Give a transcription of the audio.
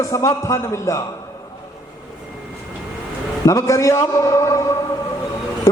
സമാധാനമില്ല. നമുക്കറിയാം.